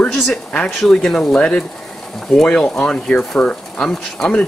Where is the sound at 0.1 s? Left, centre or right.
Centre.